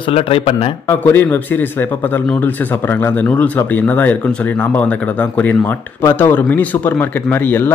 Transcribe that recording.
சொல்ல ட்ரை பண்ணேன். Korean web சீரிஸ்ல எப்போ பார்த்தாலும் நூடுல்ஸே சாப்பிட்றாங்களா, அந்த நூடுல்ஸ்ல அப்படி என்னதான் இருக்குன்னு சொல்லி நாம வந்த கடை தான் கொரியன் மார்ட். பார்த்தா ஒரு mini super market மாதிரி எல்லா